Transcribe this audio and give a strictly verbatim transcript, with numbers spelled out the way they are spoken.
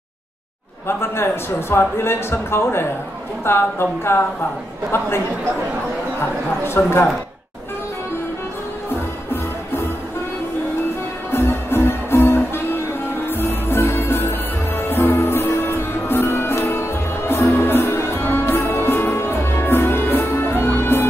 Ban văn nghệ sửa soạn đi lên sân khấu để chúng ta đồng ca bản Bắc Ninh Hải Ngoại Sơn Ca.